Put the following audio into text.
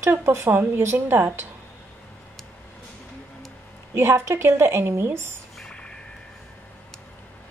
To perform using that. You have to kill the enemies.